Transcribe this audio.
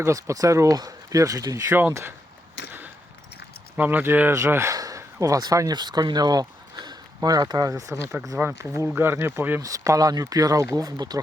Spaceru, pierwszy dzień świąt. Mam nadzieję, że u Was fajnie wszystko minęło. No ja teraz jestem na tak zwanym, wulgarnie powiem, spalaniu pierogów, bo trochę.